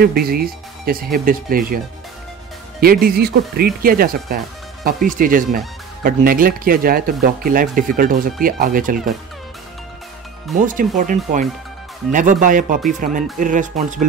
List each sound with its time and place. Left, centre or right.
0.0 s speech: right
2.8 s speech: right
10.6 s speech: right